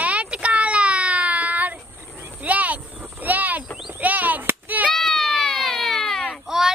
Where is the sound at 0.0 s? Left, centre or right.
Right.